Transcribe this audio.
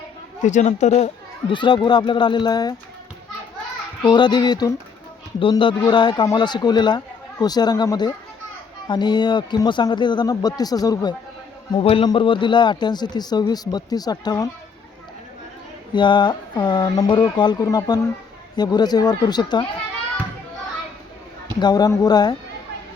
त्याच्यानंतर दुसरा गोरा आपल्याकडे आलेला आहे पोहरादेवी येथून. दोन दात गोरा आहे, कामाला शिकवलेला, कोश्या रंगामध्ये आणि किंमत सांगितली जाताना 32,000 रुपये. मोबाईल नंबरवर दिला आहे 8830263258. या नंबरवर कॉल करून आपण या गोऱ्याचा व्यवहार करू शकता. गावरान गोरा आहे.